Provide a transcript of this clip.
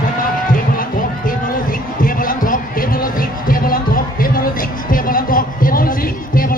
เทพพลังทองเทพนรสิงห์เทพพลังทองเทพนรสิงห์เทพพลังทองเทพนรสิงห์เทพพลังทองเทพนรสิงห์เทพ